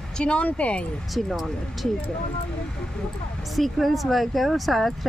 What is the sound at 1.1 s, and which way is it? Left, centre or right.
Speech, centre.